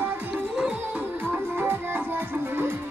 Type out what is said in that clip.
जी।